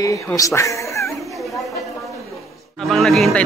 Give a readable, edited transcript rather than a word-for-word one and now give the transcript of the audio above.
Kumusta? Habang naghihintay